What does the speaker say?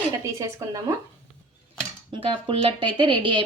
ఇంకా తీసేసుకుందాము. ఇంకా పుల్లట్టు అయితే రెడీ.